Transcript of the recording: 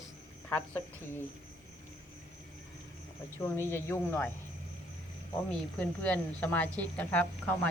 พัดสักที ช่วงนี้จะยุ่งหน่อย เพราะมีเพื่อนๆสมาชิกนะครับ เข้ามา